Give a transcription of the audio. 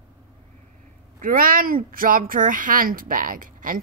Gran dropped her handbag and